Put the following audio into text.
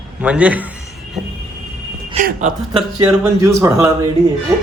म्हणजे आता तर चेअर पण जीव सोडायला रेडी आहे.